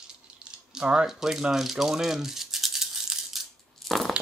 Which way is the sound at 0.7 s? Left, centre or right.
Centre.